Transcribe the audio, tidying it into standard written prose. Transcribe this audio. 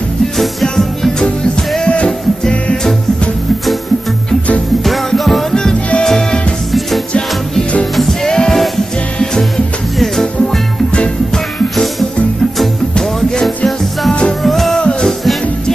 To Jah music, dance. We're gonna dance to Jah music, dance. Yeah. Forget your sorrows and